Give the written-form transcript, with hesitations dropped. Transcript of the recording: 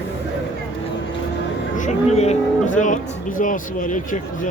Şu düve buzağısı var, erkek buzağı.